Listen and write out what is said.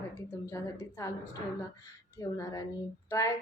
तुमच्यासाठी चालूच ठेवणार आणि ट्राय.